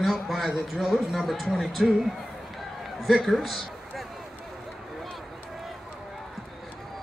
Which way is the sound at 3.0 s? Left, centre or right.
Centre.